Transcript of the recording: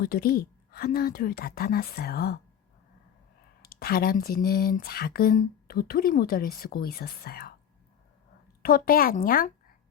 들이 하나 둘 나타났어요. 다람쥐는 작은 도토리 모자를 쓰고 있었어요. 토토 안녕.